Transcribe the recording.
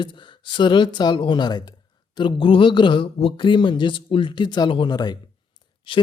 सरळ चाल होणार आहेत, तर गृहग्रह वक्री म्हणजेच उलटी चाल होणार आहे.